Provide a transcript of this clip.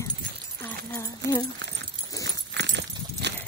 I love you.